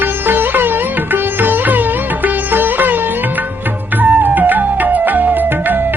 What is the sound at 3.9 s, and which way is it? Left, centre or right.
Music, right.